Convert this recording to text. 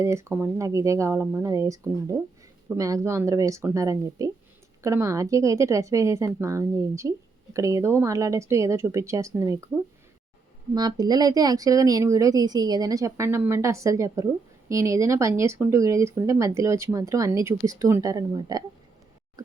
వేసుకోమంటే నాకు ఇదే కావాలమ్మా అని అది వేసుకున్నాడు. ఇప్పుడు మ్యాక్సిమం అందరూ వేసుకుంటున్నారని చెప్పి ఇక్కడ మా ఆద్యకి అయితే డ్రెస్ వేసేసాను స్నానం చేయించి. ఇక్కడ ఏదో మాట్లాడేస్తూ ఏదో చూపించేస్తుంది మీకు. మా పిల్లలైతే యాక్చువల్గా నేను వీడియో తీసి ఏదైనా చెప్పండి అమ్మంటే అస్సలు చెప్పరు. నేను ఏదైనా పని చేసుకుంటూ వీడియో తీసుకుంటే మధ్యలో వచ్చి మాత్రం అన్నీ చూపిస్తూ ఉంటారనమాట.